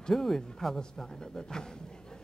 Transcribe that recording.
Do in Palestine at that time.